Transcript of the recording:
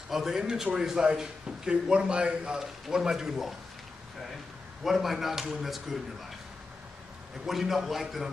The inventory is like, okay, what am I doing wrong? Okay. What am I not doing that's good in your life? Like, what do you not like that I'm